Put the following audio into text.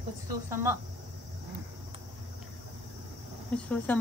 ごちそうさま。ごちそうさま。